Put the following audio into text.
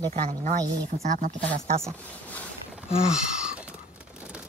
Экранами, но и функционал кнопки тоже остался. Эх.